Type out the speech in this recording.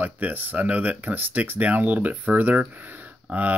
Like this. I know that kind of sticks down a little bit further.